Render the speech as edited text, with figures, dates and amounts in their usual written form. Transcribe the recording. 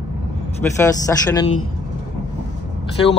For my first session in a few